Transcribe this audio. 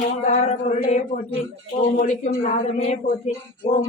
ஓங்கார பொருளே போற்றி. ஓம் ஒலிக்கும் நாதமே போற்றி. ஓம்.